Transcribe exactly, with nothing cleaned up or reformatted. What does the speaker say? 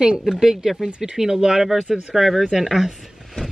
Think the big difference between a lot of our subscribers and us.